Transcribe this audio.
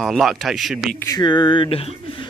Loctite should be cured.